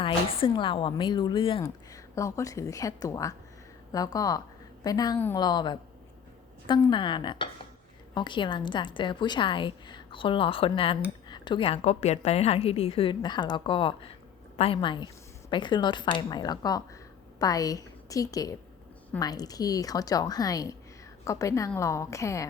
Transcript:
ซึ่งเราอ่ะไม่รู้เรื่อง เราก็ถือแค่ตั๋ว แล้วก็ไปนั่งรอแบบตั้งนานอะโอเคหลังจากเจอผู้ชายคนหล่อคนนั้น ทุกอย่างก็เปลี่ยนไปในทางที่ดีขึ้นนะคะ แล้วก็ไปใหม่ ไปขึ้นรถไฟใหม่ แล้วก็ไปที่ gate ใหม่ที่เขาจองให้ ก็ไปนั่งรอแค่